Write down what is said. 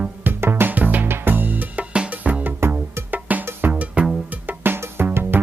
(no speech)